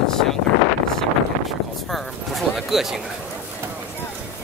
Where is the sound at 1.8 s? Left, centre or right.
Centre.